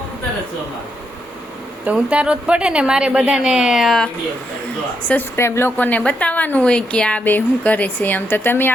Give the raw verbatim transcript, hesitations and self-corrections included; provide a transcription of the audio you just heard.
તો ઉતારો જ પડે ને, મારે બધાને સબસ્ક્રાઈબ લોકોને બતાવવાનું હોય કે આ બે શું કરે છે એમ. તો તમે.